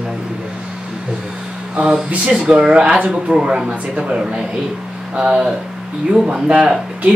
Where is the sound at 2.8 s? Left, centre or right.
Right.